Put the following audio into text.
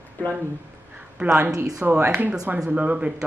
Blondie. Blondie. So I think this one is a little bit